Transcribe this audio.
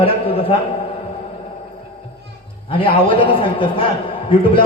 तुझं सांग आणि आवाजानं सांगतोस ना युट्यूबला.